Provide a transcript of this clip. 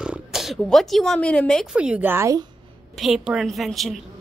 What do you want me to make for you, guy? Paper invention.